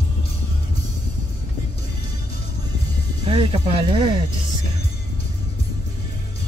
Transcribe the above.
Ay, kapale. Diyos ko.